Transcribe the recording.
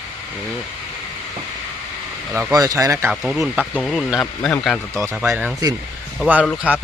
นี้ เราก็จะใช้หน้ากากตรงรุ่นปลั๊กตรงรุ่นนะครับ ไม่ทำการตัดต่อสายไฟทั้งสิ้น เพราะว่าลูกค้า